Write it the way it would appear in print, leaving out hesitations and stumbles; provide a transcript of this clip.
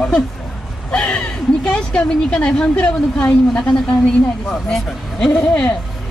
2回しか見に行かないファンクラブの会員もなかなかね、いないですよね。まあ確かにね。